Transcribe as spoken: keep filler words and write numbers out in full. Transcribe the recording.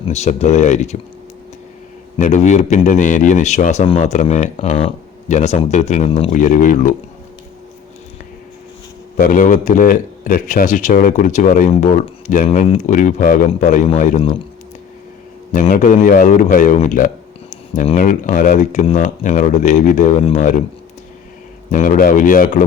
നിശബ്ദതയായിരിക്കും. നെടുവീർപ്പിന്റെ നേരിയ നിശ്വാസം മാത്രമേ ആ ജനസമുദ്രത്തിൽ നിന്നും ഉയരുകയുള്ളൂ. പരലോകത്തിലെ രക്ഷാശിക്ഷകളെക്കുറിച്ച് പറയുമ്പോൾ ജനങ്ങൾ ഒരു വിഭാഗം പറയുമായിരുന്നു, ഞങ്ങൾക്കതിന് യാതൊരു ഭയവുമില്ല. ഞങ്ങൾ ആരാധിക്കുന്ന ഞങ്ങളുടെ ദേവീദേവന്മാരും ഞങ്ങളുടെ ഔലിയാക്കളും.